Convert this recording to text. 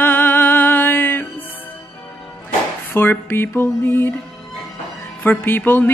For people need, for people need.